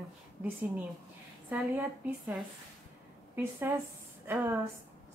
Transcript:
Di sini saya lihat Pisces. Pisces.